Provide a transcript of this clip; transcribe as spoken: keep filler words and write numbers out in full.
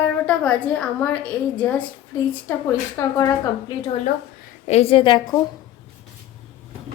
এগারোটা বাজে, আমার এই জাস্ট ফ্রিজটা পরিষ্কার করা কমপ্লিট হলো। এই যে দেখো।